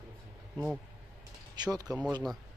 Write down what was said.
Ну, чітко можна.